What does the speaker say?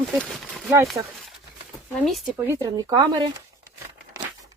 В тих яйцях на місці повітряні камери.